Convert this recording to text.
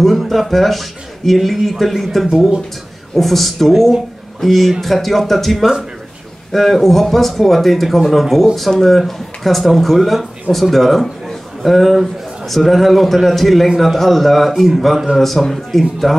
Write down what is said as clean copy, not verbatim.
100 pers i en liten, liten båt och får stå i 38 timmar och hoppas på att det inte kommer någon våg som kastar omkull dem och så dör de. Så den här låten är tillägnad alla invandrare som inte har.